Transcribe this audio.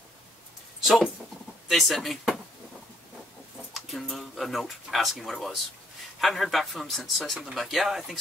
So they sent me a note asking what it was. Haven't heard back from them since, so I sent them back, yeah, I think